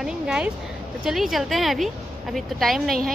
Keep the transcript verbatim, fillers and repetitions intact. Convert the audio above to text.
Morning guys, तो चलिए चलते हैं। अभी अभी तो टाइम नहीं है।